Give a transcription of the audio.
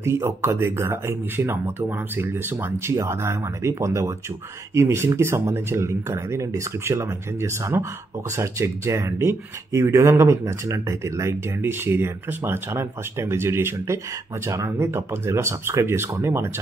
ప్రతి ఒక్క దగ్గర ఈ మిషన్ అమ్ముతూ మనం సేల్ చేస్తూ మంచి ఆదాయం అనేది పొందవచ్చు. ఈ మిషన్కి సంబంధించిన లింక్ అనేది నేను డిస్క్రిప్షన్లో మెన్షన్ చేస్తాను, ఒకసారి చెక్ చేయండి. ఈ వీడియో కనుక మీకు నచ్చినట్టయితే లైక్ చేయండి, షేర్ చేయండి ఫ్రెండ్స్. మన channel first time visit చేసి ఉంటే మా ఛానల్ని తప్పనిసరిగా సబ్స్క్రైబ్ చేసుకోండి. మన